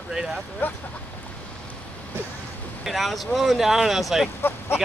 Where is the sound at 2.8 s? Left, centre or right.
Centre.